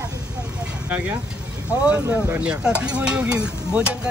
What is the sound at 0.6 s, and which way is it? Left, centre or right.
Vehicle, right.